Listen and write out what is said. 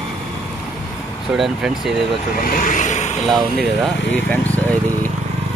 చూడండి ఫ్రెండ్స్, ఇదిగో చూడండి ఇలా ఉంది కదా ఈ ఫ్రెండ్స్. ఇది.